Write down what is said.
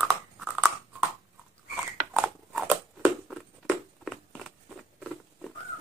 (no speech)